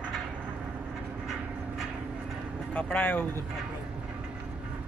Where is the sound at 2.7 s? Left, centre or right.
Centre.